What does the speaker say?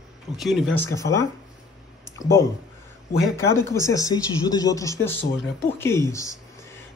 O que o universo quer falar? Bom, o recado é que você aceite ajuda de outras pessoas, né? Por que isso?